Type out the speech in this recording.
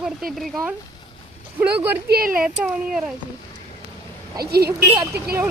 கொறுத்திட்டு இருக்கான். இவ்வளோ கொறுத்தியே இல்லை. எத்தனை மணி வராச்சு? ஐயோ, எப்படி 10 கிலோ.